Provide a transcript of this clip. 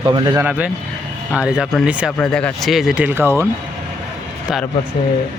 কমেন্টে জানাবেন। আর এই যে আপনার নিচে আপনার দেখাচ্ছি, এই যে টেলকাউন, তারপর।